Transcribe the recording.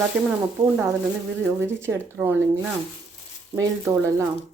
எல்லாத்தையுமே நம்ம பூண்டு அதுலேருந்து விரித்து எடுத்துருவோம் இல்லைங்களா, மேல் தோலெல்லாம்.